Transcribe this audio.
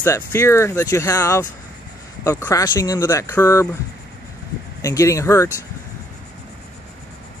That fear that you have of crashing into that curb and getting hurt.